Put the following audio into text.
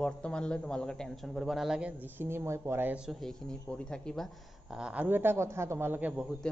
বৰ্তমানলৈ তোমালোকে টেনশ্যন কৰিব নালাগে, যিখিনি মই পঢ়াই আছোঁ সেইখিনি পঢ়ি থাকিবা। আৰু এটা কথা, তোমালোকে বহুতে